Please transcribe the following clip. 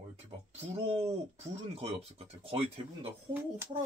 이렇게 막 불은 거의 없을 것 같아요. 거의 대부분 다 호라.